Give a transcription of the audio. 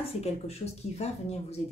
C'est quelque chose qui va venir vous aider.